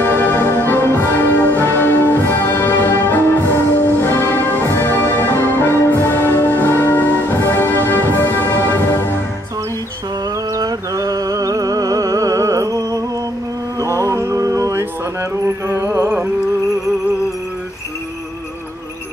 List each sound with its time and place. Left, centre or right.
0.0 s music: left
10.6 s music: right